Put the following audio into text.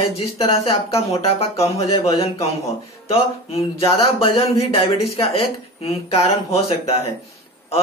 जिस तरह से आपका मोटापा कम हो जाए, वजन कम हो, तो ज्यादा वजन भी डायबिटीज का एक कारण हो सकता है।